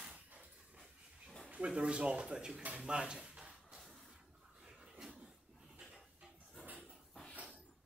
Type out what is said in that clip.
With the result that you can imagine.